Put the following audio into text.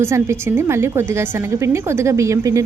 అనిపించింది. మళ్ళీ కొద్దిగా శనగపిండి, కొద్దిగా బియ్యం పిండి.